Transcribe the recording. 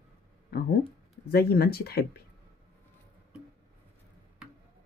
اهو زي ما انت تحبي.